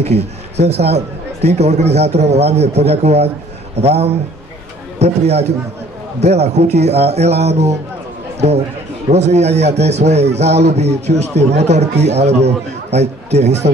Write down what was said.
Chcem sa týmto organizátorom hlavne poďakovať a vám popriať veľa chuti a elánu do rozvíjania tej svojej záľuby, či už tie motorky, alebo aj tie historické.